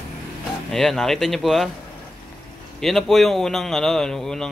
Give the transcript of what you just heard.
Ayan, nakita niyo po ha. Yan na po yung unang.